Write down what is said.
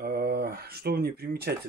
Что в ней примечательно?